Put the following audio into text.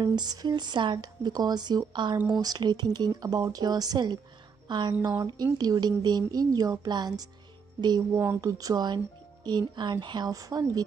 Friends feel sad because you are mostly thinking about yourself and not including them in your plans. They want to join in and have fun with.